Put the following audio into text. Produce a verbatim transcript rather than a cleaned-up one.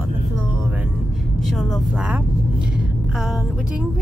On the floor, and she'll love that. And we're doing